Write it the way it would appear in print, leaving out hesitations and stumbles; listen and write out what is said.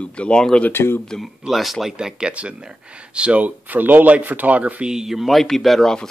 The longer the tube, the less light that gets in there. So for low light photography, you might be better off with